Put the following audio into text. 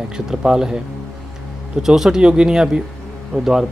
क्षेत्रपाल है। तो 64 योगिनियाँ भी द्वार।